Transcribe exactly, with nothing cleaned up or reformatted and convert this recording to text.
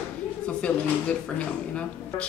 fulfilling and good for him, you know?